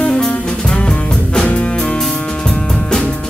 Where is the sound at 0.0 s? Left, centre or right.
Centre.